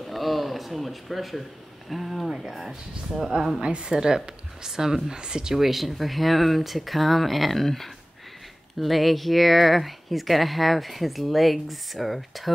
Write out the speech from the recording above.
Oh, so much pressure. Oh my gosh. So I set up some situation for him to come and lay here. He's got to have his legs or